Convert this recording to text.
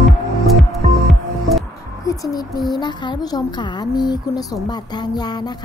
พืชชนิดนี้นะคะท่านผู้ชมค่ะมีคุณสมบัติทางยานะคะ